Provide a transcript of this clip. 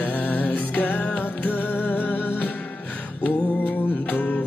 Сәскә атты.